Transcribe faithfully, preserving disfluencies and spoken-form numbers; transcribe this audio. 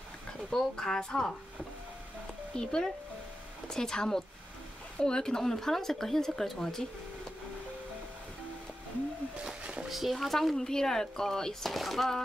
그리고 가서 입을 제 잠옷. 어, 왜 이렇게 나 오늘 파란 색깔, 흰 색깔 좋아하지? 음, 혹시 화장품 필요할 거 있을까봐.